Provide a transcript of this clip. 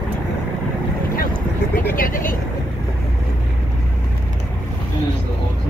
Count. I can count to 8. And as the